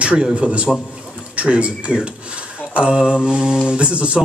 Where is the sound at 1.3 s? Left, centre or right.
Right.